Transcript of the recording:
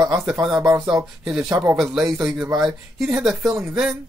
Asta found out about himself, he had to chop off his legs so he could survive. He didn't have that feeling then.